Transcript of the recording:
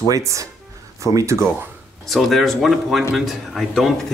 Waits for me to go. So there's one appointment I don't